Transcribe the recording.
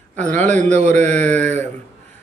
அதனால் இந்த ஒரு